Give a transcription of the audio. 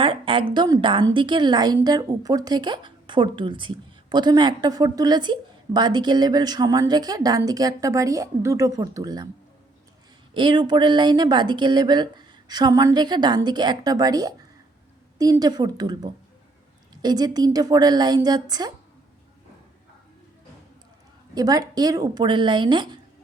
আর একদম ডান দিকের লাইনটার উপর থেকে ফোর তুলছি। প্রথমে একটা ফোর তুলেছি, বাঁদিকের লেবেল সমান রেখে ডান দিকে একটা বাড়িয়ে দুটো ফোর তুললাম। এর উপরের লাইনে বাঁদিকের লেবেল সমান রেখে ডান দিকে একটা বাড়িয়ে তিনটে ফোর তুলব। এই যে তিনটে ফোরের লাইন যাচ্ছে। এবার এর উপরের লাইনে